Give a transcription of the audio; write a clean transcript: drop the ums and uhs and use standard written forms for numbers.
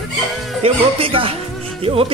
Eu vou pegar. Eu vou.